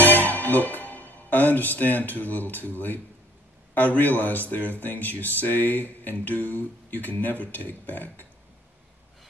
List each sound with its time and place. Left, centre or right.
0.0 s speech: left